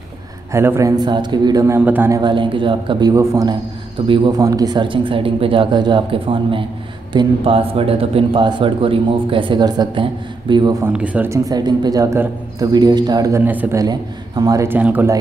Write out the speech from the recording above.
Hello friends, आज के video में हम बताने वाले हैं कि जो आपका वीवो फ़ोन है तो वीवो फ़ोन की सर्चिंग सेटिंग पे जाकर जो आपके फ़ोन में पिन पासवर्ड है तो पिन पासवर्ड को रिमूव कैसे कर सकते हैं वीवो फ़ोन की सर्चिंग सेटिंग पे जाकर। तो वीडियो स्टार्ट करने से पहले हमारे चैनल को लाइक।